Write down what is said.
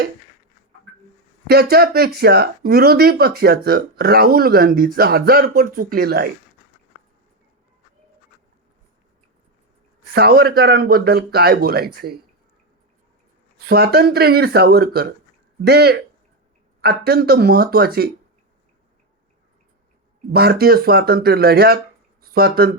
त्याच्यापेक्षा विरोधी पक्षाचं, राहुल गांधीचं हजारपट चुकलेलं आहे. सावरकरांबद्दल काय बोलायचंय? स्वातंत्र्यवीर सावरकर ते अत्यंत महत्त्वाचे, भारतीय स्वातंत्र्य लढ्यात स्वातंत्र्य.